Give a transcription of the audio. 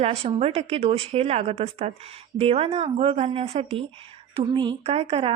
100% दोष हे लागत असतात. देवांना आंघोळ घालण्यासाठी तुम्ही काय करा?